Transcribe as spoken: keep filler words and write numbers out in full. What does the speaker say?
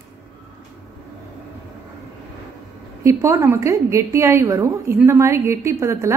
இப்போது நமக்கு கெட்டியாகி வரும். இந்த மாதிரி கெட்டி பதத்தில்.